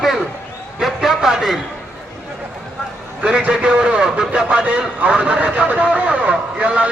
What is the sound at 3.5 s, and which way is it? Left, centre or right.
A man's voice, right.